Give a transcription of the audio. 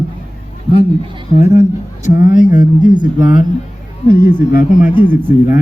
ท่านขอให้ท่านใช้เงิน 20 ล้าน ไม่ 20 ล้านประมาณ 24 ล้าน